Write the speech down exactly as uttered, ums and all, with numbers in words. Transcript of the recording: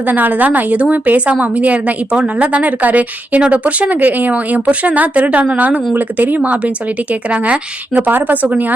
தான் நான் எதுவுமே பேசாம அமைதியா இருந்தேன். இப்போ நல்லா தானே இருக்காரு. என்னோட புருஷனுக்கு என் என் புருஷன் தான் திருடானான்னு உங்களுக்கு தெரியுமா அப்படின்னு சொல்லிட்டு கேக்குறாங்க. இங்க பாருப்பா சுகன்யா.